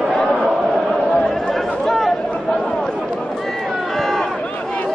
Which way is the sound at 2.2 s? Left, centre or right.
Left.